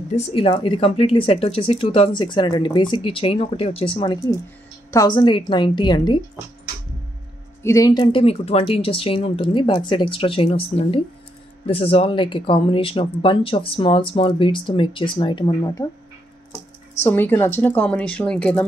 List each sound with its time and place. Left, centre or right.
0.1 s speech: left
7.6 s speech: centre
17.0 s a woman's voice: centre